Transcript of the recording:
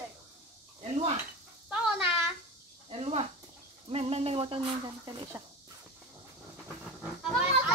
Elwa. 帮我拿。 Elwa. Men, men, men, 我跟你这里上。